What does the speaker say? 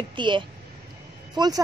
है फुल।